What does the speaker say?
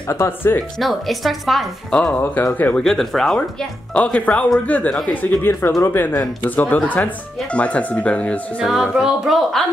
I thought 6. No, it starts 5. Oh, okay. We're good then. For hour? Yeah. Okay, for hour we're good then. Okay, so you can be in for a little bit and then let's go build the tents. Yeah. My tents would be better than yours. Just no, bro. I'm